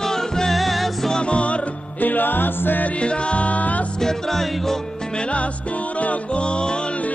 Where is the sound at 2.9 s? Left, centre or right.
Left.